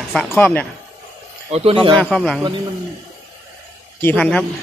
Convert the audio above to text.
ฝาครอบเนี่ย อ๋อตัวนี้ ครอบหน้าครอบหลัง ตัวนี้มัน กี่พันครับ?